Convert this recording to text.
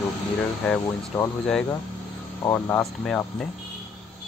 जो मिरर है वो इंस्टॉल हो जाएगा। और लास्ट में आपने।